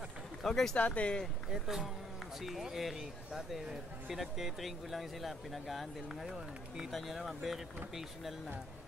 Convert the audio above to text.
So guys, dati, itong si Eric, dati pinagte-train ko lang sila, pinag-handle ngayon. Kita niyo naman, very professional na.